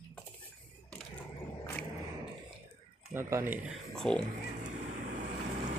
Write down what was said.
แล้วก็นี่โครง